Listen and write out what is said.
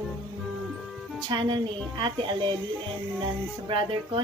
Channel ni Ate Aleli and sa brother ko.